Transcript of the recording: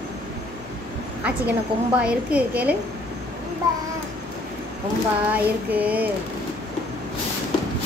ஆச்சிக்கு என்ன கொம்பா இருக்கு கேளு. கொம்பா இருக்கு.